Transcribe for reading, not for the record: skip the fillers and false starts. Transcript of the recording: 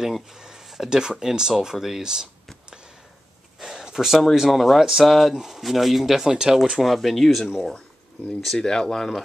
A different insole for these. For some reason on the right side, you know, you can definitely tell which one I've been using more. And you can see the outline of my